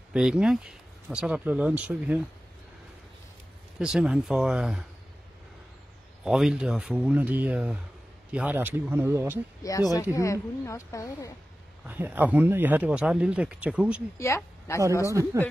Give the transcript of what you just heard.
Bækken, ikke? Og så er der blevet lavet en sø her. Det er simpelthen for, at råvildte og fuglene, de har deres liv hernede også, ikke? det er jo Ja, så kan rigtig hyggeligt. Hunden også bade der. Ja, og hundene, ja, det var så en lille jacuzzi. Ja, nej, det var Var det godt?